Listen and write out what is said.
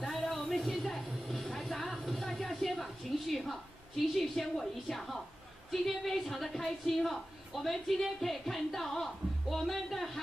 来来，我们现在来大家先把情绪先稳一下哈。今天非常的开心哈，我们今天可以看到哈，我们的。